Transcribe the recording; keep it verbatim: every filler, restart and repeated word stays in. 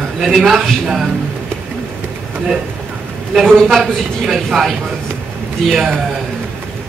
La démarche, la, la, la volontà positiva di Fireboard di, uh,